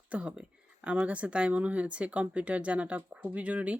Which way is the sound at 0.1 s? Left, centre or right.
Right.